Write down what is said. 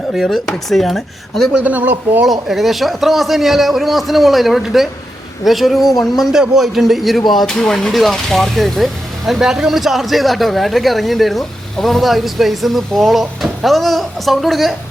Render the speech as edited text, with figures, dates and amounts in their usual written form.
Rear fix ചെയ്യാണ്. അതേപോലെ തന്നെ നമ്മളെ പോളോ ഏകദേശം എത്ര മാസം തന്നെയാലേ, ഒരു മാസത്തിന് മുകളിൽ ഇവിടെ ഇട്ടിട്ട് ഏകദേശം ഒരു 1 മന്ത് എബോ ആയിട്ടുണ്ട് ഈ ഒരു ഭാഗത്ത് ഈ വണ്ടി പാർക്ക് ചെയ്തിട്ട്. അതിന് ബാറ്ററി നമ്മൾ ചാർജ് ചെയ്താട്ടോ, ബാറ്ററിക്ക് ഇറങ്ങിയിട്ടുണ്ടായിരുന്നു. അപ്പോൾ നമ്മൾ ആ ഒരു സ്പേസിൽ നിന്ന് പോളോ അതൊന്ന് സൗണ്ട് കൊടുക്കുക.